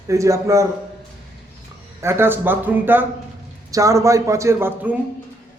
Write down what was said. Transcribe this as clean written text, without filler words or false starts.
এই যে আপনার অ্যাটাচ বাথরুমটা, 4 বাই 5-এর বাথরুম।